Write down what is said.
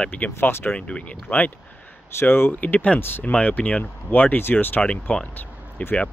I became faster in doing it, right? So it depends, in my opinion, what is your starting point. If you have